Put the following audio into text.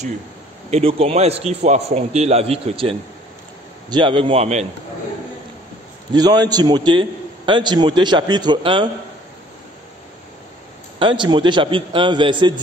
Et de comment est-ce qu'il faut affronter la vie chrétienne. Dis avec moi Amen. Lisons 1 Timothée chapitre 1, 1 Timothée chapitre 1, verset